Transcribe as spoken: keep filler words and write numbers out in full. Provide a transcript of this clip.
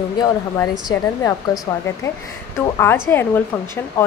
होंगे और हमारे इस चैनल में आपका स्वागत है। तो आज है एनुअल फंक्शन और।